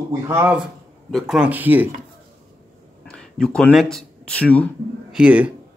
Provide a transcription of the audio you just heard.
We have the crank here. You connect two here.